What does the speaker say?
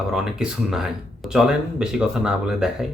আবার অনেক কিছু নাই। চলেন বেশি কথা না বলে দেখাই।